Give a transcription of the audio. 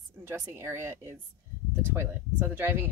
And dressing area is the toilet. So the driving